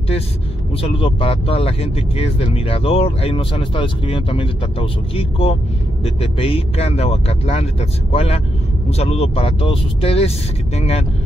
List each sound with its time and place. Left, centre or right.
0.7 s speech: left